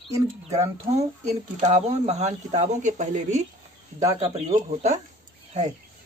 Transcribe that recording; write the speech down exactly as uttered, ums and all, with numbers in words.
इन ग्रंथों, इन किताबों, महान किताबों के पहले भी द का प्रयोग होता है।